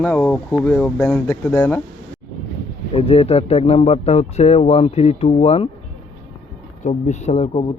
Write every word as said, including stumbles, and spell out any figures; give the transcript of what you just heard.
না, ও খুবই ব্যালেন্স দেখতে দেয় না। এই যে এটা ট্যাগ নাম্বারটা হচ্ছে one three two one, চব্বিশ সালের কবুতর।